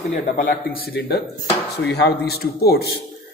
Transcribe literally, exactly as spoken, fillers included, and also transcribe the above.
A double acting cylinder. So you have these two ports.